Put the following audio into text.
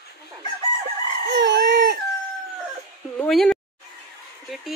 ᱱᱚᱜᱼᱚᱭ ᱧᱮᱞ ᱵᱤᱴᱤ᱾